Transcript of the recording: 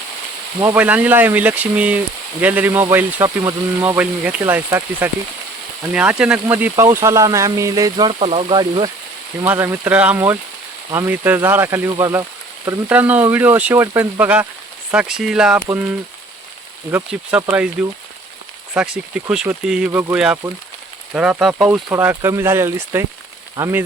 Mobile आणलेला आहे मी Lakshmi gallery mobile शॉपिंगमधून mobile मी घेतलेला आहे साक्षीसाठी. आणि अचानक मध्ये पाऊस आला आणि आम्ही लय झोडपाला गाडीवर. हे माझा मित्र अमोल, आम्ही इथं झाडाखाली उभारलो. तर मित्रांनो, व्हिडिओ शेवटपर्यंत बघा. साक्षीला आपण गपचिप सरप्राईज देऊ. साक्षी किती खुश होती ही बघूया आपण. तर आता पाऊस थोडा कमी झालेला दिसतंय. आम्ही.